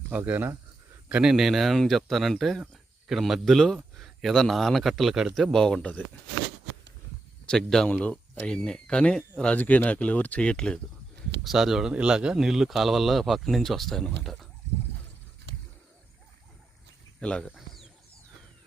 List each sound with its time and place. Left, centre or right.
0.1 s speech: right
1.2 s a man's voice: centre
7.4 s speech: centre
7.9 s speech: left
11.4 s a man's voice: centre
17.2 s speech: centre